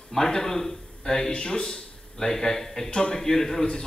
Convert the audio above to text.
Multiple issues like ectopic ureter, which is